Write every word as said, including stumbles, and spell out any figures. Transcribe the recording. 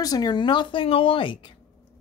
And you're nothing alike.